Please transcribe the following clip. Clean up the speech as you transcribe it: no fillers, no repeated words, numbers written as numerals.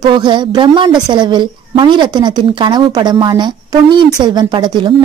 போக பிரம்மாண்ட செலவில் மணிரத்னத்தின் கனவு படமான பொன்னியின் செல்வன் படத்திலும்.